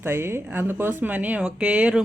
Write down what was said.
అందుకోసమని ఒకే రూమ్.